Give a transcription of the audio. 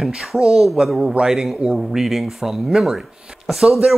Control whether we're writing or reading from memory. So there